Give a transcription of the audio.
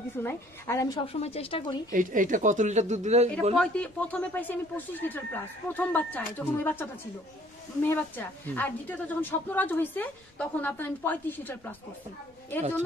কিছু নাই। আর আমি সবসময় চেষ্টা করি। এইটা কত লিটার দুধ দিলে? এটা প্রথমে পাইছি আমি 25 লিটার প্লাস প্রথম বাচ্চায়, যখন ওই বাচ্চাটা ছিল মেয়ে বাচ্চা। আর দ্বিতীয়ত যখন স্বপ্নরাজ হয়েছে তখন আপনার আমি 35 লিটার প্লাস করছি। এর জন্য।